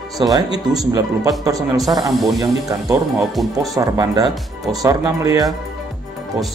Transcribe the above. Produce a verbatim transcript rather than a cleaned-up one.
Selain itu, sembilan puluh empat personel S A R Ambon yang di kantor maupun Pos S A R Banda, Pos S A R Namlea, Pos